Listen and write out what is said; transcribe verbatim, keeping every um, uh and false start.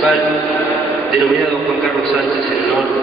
Denominado Juan Carlos Sánchez en honor.